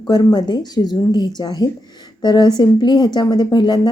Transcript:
कुकरमध्ये शिजवून घ्यायचे आहेत. तर सिम्पली ह्याच्यामध्ये पहिल्यांदा.